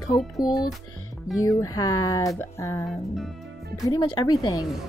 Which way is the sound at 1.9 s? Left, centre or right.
Left.